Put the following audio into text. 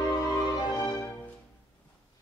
(no speech)